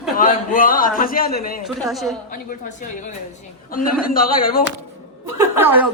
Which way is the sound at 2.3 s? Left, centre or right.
Centre.